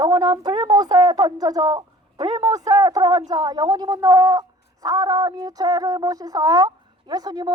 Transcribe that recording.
영원한 불못에 던져져 불못에 들어간 자 영원히 못 나와. 사람이 죄를 못 씻어 예수님은.